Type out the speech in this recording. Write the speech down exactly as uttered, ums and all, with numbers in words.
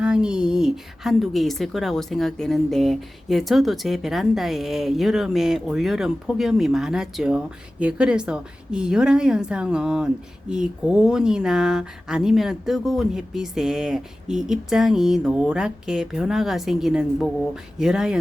상이 한두 개 있을 거라고 생각되는데, 예, 저도 제 베란다에 여름에 올여름 폭염이 많았죠. 예, 그래서 이 열화 현상은 이 고온이나 아니면 뜨거운 햇빛에 이 잎장이 노랗게 변화가 생기는 보고 열화.